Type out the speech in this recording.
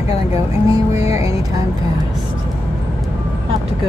Gonna go anywhere, anytime fast. Have to go.